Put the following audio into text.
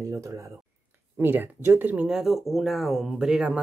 El otro lado. Mirad, yo he terminado una hombrera más.